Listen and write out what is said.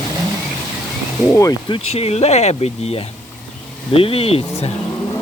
Ой, тут ще й лебеді є. Дивіться.